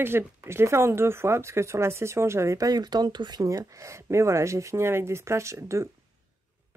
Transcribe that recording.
Je l'ai fait en deux fois parce que sur la session, j'avais pas eu le temps de tout finir. Mais voilà, j'ai fini avec des splashes de